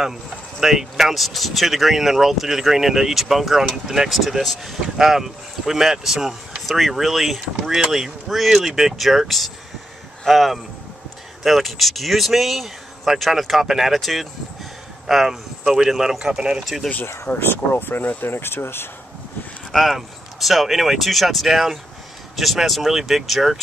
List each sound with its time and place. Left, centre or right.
0.6 s speech: centre
17.0 s speech: left
19.7 s speech: centre